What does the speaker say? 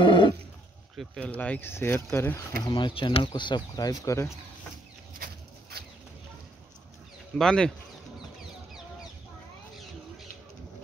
कृपया like share करें और हमारे चैनल को सब्सक्राइब करें। बांधे।